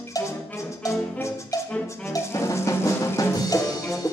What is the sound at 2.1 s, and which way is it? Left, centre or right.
Music, left.